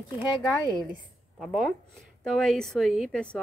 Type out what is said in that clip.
Que regar eles, tá bom? Então é isso aí, pessoal.